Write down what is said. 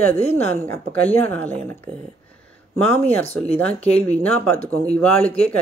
நான் அப்போ கல்யாணம் ஆகலை எனக்கு. மாமியார் சொல்லி தான் கேள்வின்னா பார்த்துக்கோங்க, இவாளுக்கே.